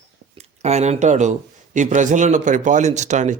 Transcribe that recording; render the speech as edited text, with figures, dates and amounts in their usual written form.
ఆయన అంటాడు, ఈ ప్రజలను పరిపాలించటానికి.